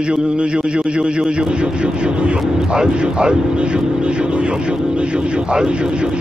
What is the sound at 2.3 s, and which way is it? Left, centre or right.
Music, right.